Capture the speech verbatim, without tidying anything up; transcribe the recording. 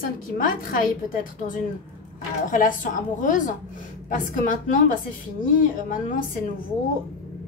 Qui m'a trahi peut-être dans une euh, relation amoureuse, parce que maintenant, bah, c'est fini, euh, maintenant c'est nouveau.